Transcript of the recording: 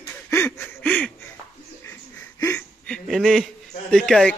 Ini tiga.